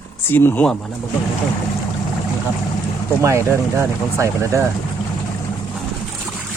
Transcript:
ซีมันหัวมานะเบิ่งเบิ่งเบิ่ง นี่ครับ ตัวใหม่เด้อนี่เด้อนี่ผมใส่ไปเลยเด้อ